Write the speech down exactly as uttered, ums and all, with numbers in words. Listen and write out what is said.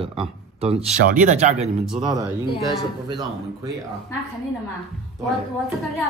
啊，等小丽的价格你们知道的，应该是不会让我们亏啊。那肯定的嘛，我我这个料。